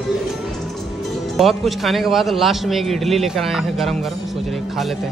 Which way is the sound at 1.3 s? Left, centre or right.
Centre.